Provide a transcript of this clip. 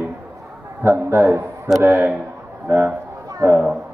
ท่านได้แสดงนะ